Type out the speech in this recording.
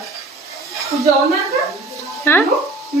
तू जेवणार का? हा.